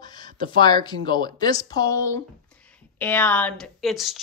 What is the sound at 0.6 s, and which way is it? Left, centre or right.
Speech, centre.